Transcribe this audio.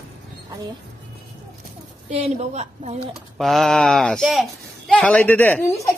आरे दे नैबावगा। बास। दे। सालायदो दे।